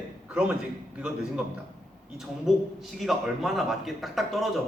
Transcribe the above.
그러면 이제 그건 늦은 겁니다. 이 정복 시기가 얼마나 맞게 딱딱 떨어져.